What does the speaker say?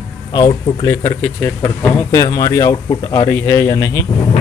Output लेकर के check करता हूँ कि हमारी आउटपुट आ रही है या नहीं।